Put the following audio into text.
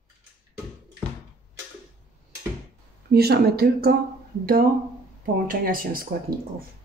Mieszamy tylko do połączenia się składników.